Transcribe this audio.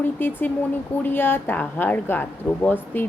করিতেছে মনে করিয়া তাহার গাত্রবস্ত্রের।